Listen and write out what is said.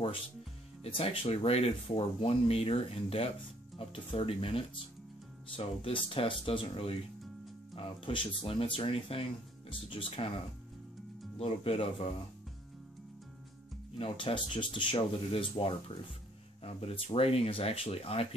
Course, it's actually rated for 1 meter in depth up to 30 minutes. So this test doesn't really push its limits or anything. This is just kind of a little bit of a test just to show that it is waterproof. But its rating is actually IP.